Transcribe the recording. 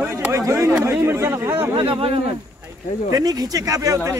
2 minute, 2 minute, चलो, भागा, भागा, भागा। तनी खींचे का बे, तनी।